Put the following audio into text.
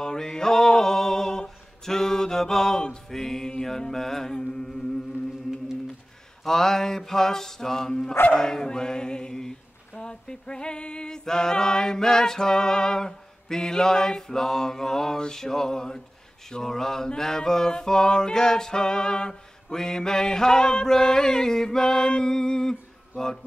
Glory, oh, to the bold Fenian men. I passed on my way. God be praised that I met her, be life long or short, sure I'll never forget her. We may have brave men, but